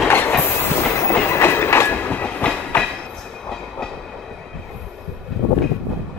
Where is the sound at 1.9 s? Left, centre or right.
Left.